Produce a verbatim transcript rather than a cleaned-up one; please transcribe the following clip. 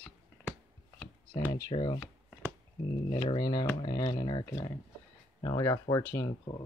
Sandshrew, Nidorino, and an Arcanine. Now we got fourteen pulls.